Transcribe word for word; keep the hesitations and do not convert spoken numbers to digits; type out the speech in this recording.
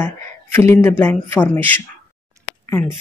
Fill in the blank formation. Answer.